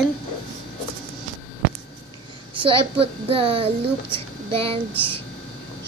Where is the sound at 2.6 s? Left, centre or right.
Centre.